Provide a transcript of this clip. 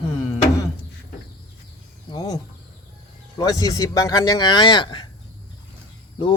โอ้140บางคันยังอายอ่ะ ดู